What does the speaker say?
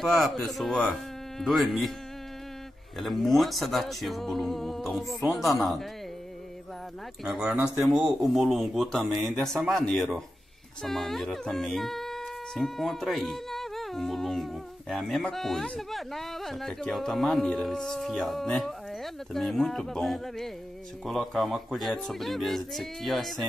Para a pessoa dormir. Ele é muito sedativo, o mulungu, dá um sono danado. Agora nós temos o mulungu também dessa maneira, ó. Essa maneira também se encontra aí, o mulungu. É a mesma coisa, só que aqui é outra maneira, esfiado, né? Também é muito bom. Se colocar uma colher de sobremesa disso aqui, ó, é.